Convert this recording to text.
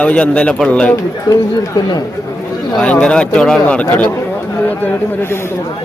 ചന്തയിലപ്പം ഉള്ളത്. ഭയങ്കര കച്ചവടമാണ് നടക്കുന്നത്.